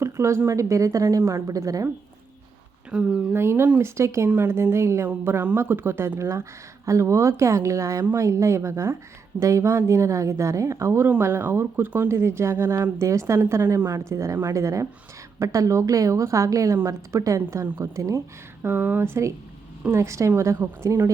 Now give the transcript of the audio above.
Full close ಮಾಡಿ ಬೇರೆ ಥರನೇ ಮಾಡಿಬಿಟ್ಟಿದ್ದಾರೆ. ನಾನು ಇನ್ನೊಂದು ಮಿಸ್ಟೇಕ್ ಏನು ಮಾಡಿದೆ ಅಂದರೆ, ಇಲ್ಲಿ ಒಬ್ಬರು ಅಮ್ಮ ಕೂತ್ಕೋತಾ ಇದ್ರಲ್ಲ, ಅಲ್ಲಿ ಹೋಗೋಕ್ಕೆ ಆಗಲಿಲ್ಲ. ಆ ಅಮ್ಮ ಇಲ್ಲ ಇವಾಗ, ದೈವಾಧೀನರಾಗಿದ್ದಾರೆ. ಅವರು ಕೂತ್ಕೊತಿದ್ದ ಜಾಗನ ದೇವಸ್ಥಾನ ಥರನೇ ಮಾಡಿದ್ದಾರೆ. ಬಟ್ ಅಲ್ಲಿ ಹೋಗೋಕ್ಕಾಗಲೇ ಇಲ್ಲ, ಮರ್ತುಬಿಟ್ಟೆ ಅಂತ ಅನ್ಕೋತೀನಿ. ಸರಿ, ನೆಕ್ಸ್ಟ್ ಟೈಮ್ ಹೋದಾಗ ಹೋಗ್ತೀನಿ ನೋಡಿ.